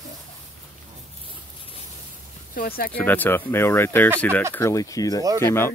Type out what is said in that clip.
So that's a male right there. See that curly cue that came out?